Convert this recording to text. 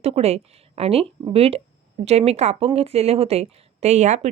तुकडे आणि बीट जे मी कापून घेतलेले होते ते या.